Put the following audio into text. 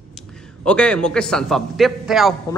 Ok, một cái sản phẩm tiếp theo hôm.